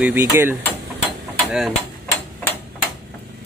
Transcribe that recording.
Wiggle. Ayan.